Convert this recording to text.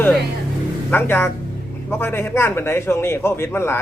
หลังจากบ่ค่อยได้เฮ็ดงานปานใดช่วงนี้โควิดมันหลาย